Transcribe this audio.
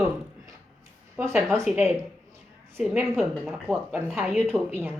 ม เพราะซั่นเขาสิได้ซื้อเมมเพิ่มแหล้วเนาะพวกอันถ่าย YouTube อีหยัง